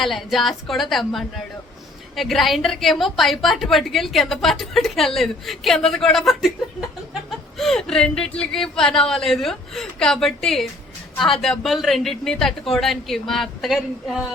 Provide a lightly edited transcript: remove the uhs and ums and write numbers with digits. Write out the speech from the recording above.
Jos కూడా తెమ్మన్నాడు. గ్రైండర్కి ఏమో పై part పట్టుకెళ్ళి కింద పార్ట్ పట్టుకెళ్ళలేదు, కిందది కూడా పట్టుకెళ్ళి రెండిట్లకి పని అవ్వలేదు. కాబట్టి ఆ దెబ్బలు రెండింటిని తట్టుకోవడానికి మా అత్తగారి.